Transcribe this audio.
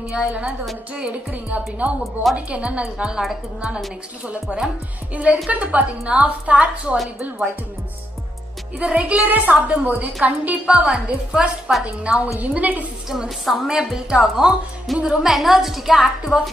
இல்லைன்னா இதை வந்துட்டு எடுக்கிறீங்க அப்படின்னா உங்க பாடிக்கு என்னென்ன இதனால நடக்குதுன்னு தான் நான் நெக்ஸ்ட் சொல்ல போறேன். இதுல இருக்கிறது பாத்தீங்கன்னா fat soluble vitamins. இது ரெகுலரா சாப்பிடும்போது கண்டிப்பா வந்து ஃபர்ஸ்ட் பாத்தீங்கன்னா உங்க இம்யூனிட்டி சிஸ்டம் வந்து செம்மையா பில்ட் ஆகும். நீங்க ரொம்ப எனர்ஜெட்டிக்கா ஆக்டிவா.